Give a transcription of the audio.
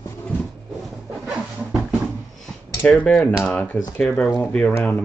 Care Bear? Nah, because Care Bear won't be around.